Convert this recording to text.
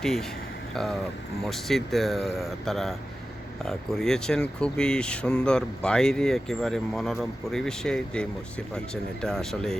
মসজিদ তারা করিয়েছেন। খুবই সুন্দর, বাইরে একেবারে মনোরম পরিবেশে যে মসজিদ পাচ্ছেন, এটা আসলে।